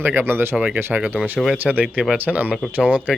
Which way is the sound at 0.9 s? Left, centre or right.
Right.